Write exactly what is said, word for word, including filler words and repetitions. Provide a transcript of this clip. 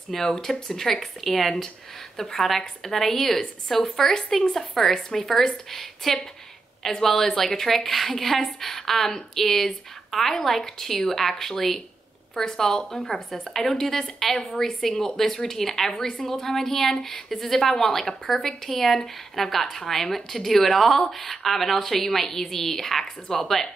Know tips and tricks and the products that I use. So first things first, my first tip, as well as like a trick, I guess, um, is I like to actually, first of all, let me preface this. I don't do this every single, this routine every single time I tan. This is if I want like a perfect tan and I've got time to do it all. Um, and I'll show you my easy hacks as well. But